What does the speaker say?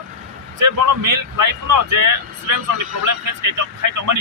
Je bono mail khlai phano je students rokni problem face khai tongmani.